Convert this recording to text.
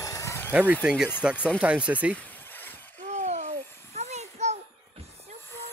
Everything gets stuck sometimes, sissy. Whoa.